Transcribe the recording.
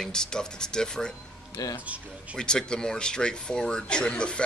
Stuff that's different. Yeah. We took the more straightforward, trim the fat.